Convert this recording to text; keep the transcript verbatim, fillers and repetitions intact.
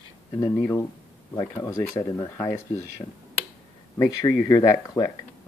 And the needle, like Jose said, in the highest position. Make sure you hear that click.